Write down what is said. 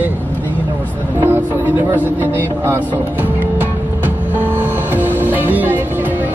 Hindi university ng aso. University name Aso. Lakeside.